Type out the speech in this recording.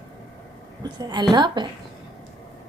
I love it.